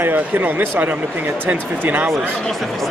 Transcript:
Kindle on this side, I'm looking at 10 to 15 hours of